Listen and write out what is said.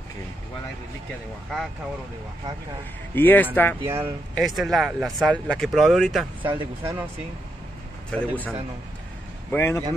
Igual hay reliquia de Oaxaca, oro de Oaxaca. Y esta es la sal, la que probé ahorita. Sal de gusano, sí. Sal de gusano. Bueno, pues.